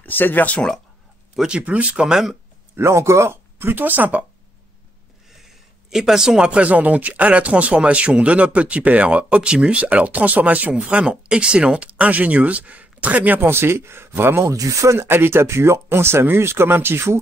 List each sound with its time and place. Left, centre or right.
0.0 s speech: left
1.3 s speech: centre
1.6 s speech: right
2.7 s speech: right
5.4 s a sound: centre
6.6 s speech: right
11.1 s speech: centre
13.4 s speech: right
15.0 s speech: right